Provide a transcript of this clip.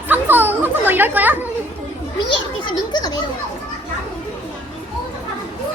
삼성, 삼성 너 이럴 거야? 위에 이렇게 링크가 내려와.